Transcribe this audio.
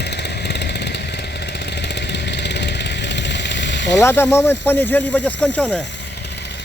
O lada moment po niedzieli będzie skończone.